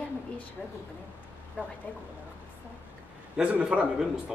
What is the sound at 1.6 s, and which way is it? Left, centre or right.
Speech, centre.